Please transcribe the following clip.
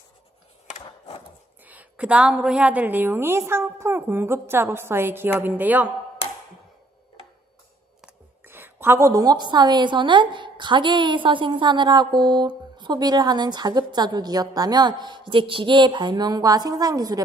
그 다음으로 해야 될 내용이 상품 공급자로서의 기업인데요. 과거 농업사회에서는 가게에서 생산을 하고 소비를 하는 자급자족이었다면 이제 기계의 발명과 생산기술의